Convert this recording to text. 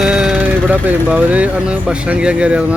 ഇവിടെ പെരുമ്പാവൂർ അന്ന് ഭക്ഷണം കഴിക്കാൻ കയറിയിരുന്ന.